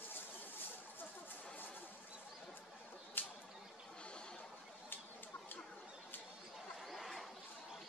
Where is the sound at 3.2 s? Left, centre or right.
Left.